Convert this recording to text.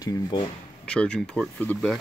15 volt charging port for the back.